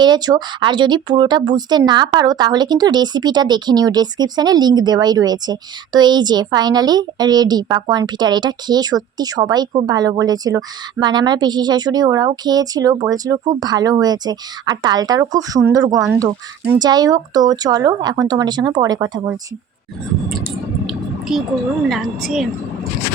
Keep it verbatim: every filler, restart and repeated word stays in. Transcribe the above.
পেরেছো। আর যদি পুরোটা বুঝতে না পারো তাহলে কিন্তু রেসিপিটা দেখে নিও, ডেসক্রিপশানে লিঙ্ক দেওয়াই রয়েছে। তো এই যে ফাইনালি রেডি পাকোয়ান পিঠার। এটা খেয়ে সত্যি সবাই খুব ভালো বলেছিল, মানে আমার পিসি শাশুড়ি ওরাও খেয়েছিল, বলছিল খুব ভালো হয়েছে, আর তালটারও খুব সুন্দর গন্ধ। যাই হোক, তো চলো এখন তোমাদের সঙ্গে পরে কথা বলছি। কি গরম লাগছে।